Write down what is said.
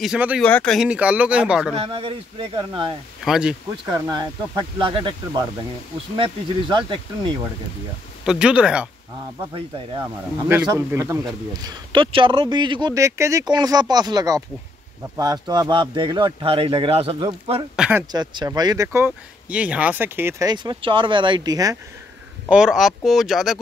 इसमें तो यो है कहीं निकाल लो कहीं बांट लो। हमें अगर स्प्रे करना है, हाँ जी, कुछ करना है तो फट ला के ट्रैक्टर बांट देंगे। उसमें पिछले साल ट्रैक्टर नहीं बढ़ के दिया तो जुद रहा। हाँ, बस वही तय रहा हमारा, हमने सब खत्म कर दिया। तो चारों बीज को देख के जी कौन सा पास लगा आपको? पास तो अब आप देख लो 18 ही लग रहा सबसे ऊपर। अच्छा अच्छा भाई देखो ये यहाँ से खेत है, इसमें 4 वैरायटी हैं और आपको ज़्यादा।